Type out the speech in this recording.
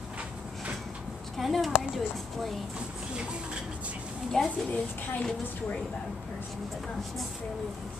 It's kind of hard to explain. I guess it is kind of a story about a person, but not necessarily.